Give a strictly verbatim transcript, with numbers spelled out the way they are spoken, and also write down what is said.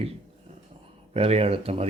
வேலை அழுத்தம்.